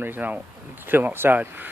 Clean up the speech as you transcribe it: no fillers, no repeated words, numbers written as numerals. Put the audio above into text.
Reason I don't film outside.